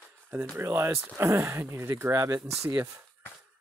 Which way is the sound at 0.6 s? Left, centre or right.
Right.